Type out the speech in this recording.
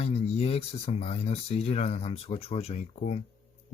Y는 2의 x승 마이너스 1이라는 함수가 주어져 있고.